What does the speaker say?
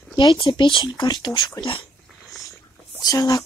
Яйца, печень, картошку, да. Целая.